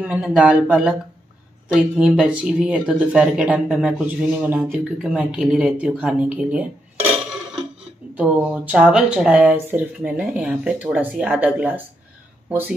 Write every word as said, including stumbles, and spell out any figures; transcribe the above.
मैंने दाल पालक तो इतनी बची हुई है, तो दोपहर के टाइम पे मैं कुछ भी नहीं बनाती हूँ क्योंकि मैं अकेली रहती हूँ खाने के लिए। तो चावल चढ़ाया है सिर्फ मैंने यहाँ पे थोड़ा सी आधा ग्लास वो सी।